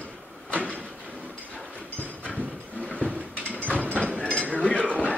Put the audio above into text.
Here we go.